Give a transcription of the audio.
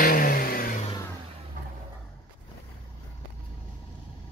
(no speech)